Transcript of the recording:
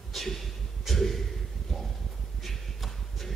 2, 3, 1, 2, 3.